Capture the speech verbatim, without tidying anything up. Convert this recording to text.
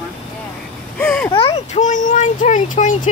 Yeah. I'm twenty-one, turning twenty-two.